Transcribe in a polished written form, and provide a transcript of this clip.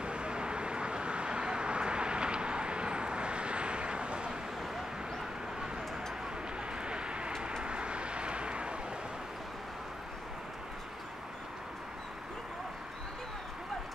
그리고 한 개만 줘봐.